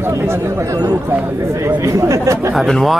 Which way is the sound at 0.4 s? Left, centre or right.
Right.